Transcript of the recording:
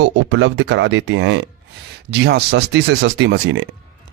उपलब्ध करा देते हैं। जी हाँ, सस्ती से सस्ती मशीनें।